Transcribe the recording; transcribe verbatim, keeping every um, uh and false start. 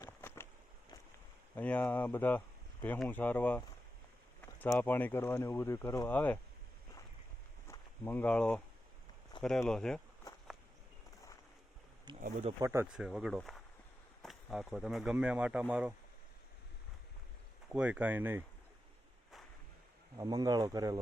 અહીંયા બધા ભેહું સારવા, ચા પાણી કરવાની એવું બધું કરવા આવે. મંગાળો કરેલો છે. આ બધો પટ જ છે, વગડો આખો. તમે ગમે એમ આટા મારો, કોઈ કાંઈ નહીં. આ મંગાળો કરેલો.